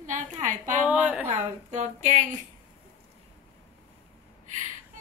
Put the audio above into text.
น่าถ่ายป้ามากกว่าตอนแกล้ง